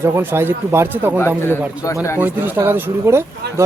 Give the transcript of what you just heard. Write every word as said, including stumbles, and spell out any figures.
যখন সাইজ একটু বাড়ছে তখন দামগুলো বাড়ছে, মানে পঁয়ত্রিশ টাকাতে শুরু করে।